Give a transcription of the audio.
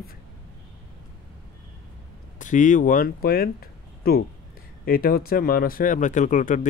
31.2, এটা হচ্ছে মান আসে। আমরা ক্যালকুলেটর দিয়ে।